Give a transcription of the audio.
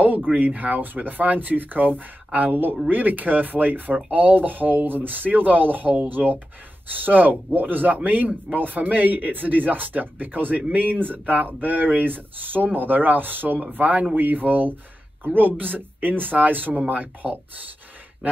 Whole greenhouse with a fine tooth comb and looked really carefully for all the holes and sealed all the holes up. So what does that mean? Well, for me, it's a disaster because it means that there are some vine weevil grubs inside some of my pots.